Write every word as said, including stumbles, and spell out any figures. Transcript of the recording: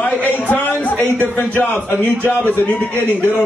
Eight times, eight different jobs. A new job is a new beginning. They don't.